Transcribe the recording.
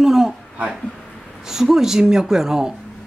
者。はい。すごい人脈やな。